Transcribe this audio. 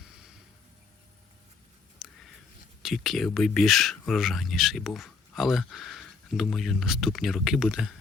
Тільки якби більш врожайніший був. Але, думаю, наступні роки буде.